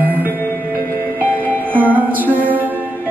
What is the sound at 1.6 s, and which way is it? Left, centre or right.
Music, right.